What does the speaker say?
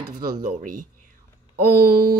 Of the lorry. Oh.